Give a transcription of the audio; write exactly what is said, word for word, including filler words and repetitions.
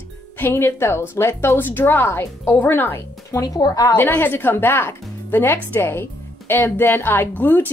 Painted those, let those dry overnight, twenty-four hours. Then I had to come back the next day, and then I glued